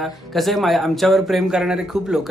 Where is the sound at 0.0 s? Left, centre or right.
Centre.